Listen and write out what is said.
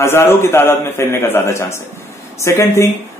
हजारों की तादाद में फैलने का ज्यादा चांस है। Second thing,